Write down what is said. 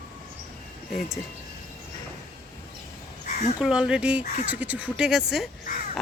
এই যে মুকুল অলরেডি কিছু কিছু ফুটে গেছে।